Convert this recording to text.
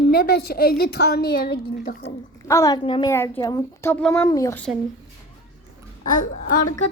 Ne 5 50 tane yere girdi Allah. Abartma merak ediyorum. Toplamam mı yok senin? Arka.